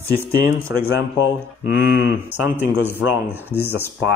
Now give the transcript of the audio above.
15, for example. Something goes wrong. This is a spy.